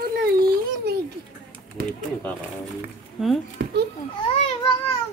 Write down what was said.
Nanginginig. Buhay pa yung kakain. Hmm? Ay, baka.